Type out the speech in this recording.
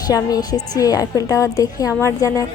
আমি এসেছি। Eiffel tower দেখে আমার যেন।